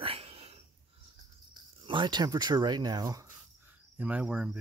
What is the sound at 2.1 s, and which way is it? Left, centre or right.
Speech, right.